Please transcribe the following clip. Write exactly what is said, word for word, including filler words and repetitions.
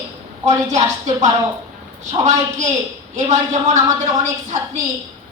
কলেজে আসতে পারো। সবাইকে এবার যেমন আমাদের অনেক ছাত্রী।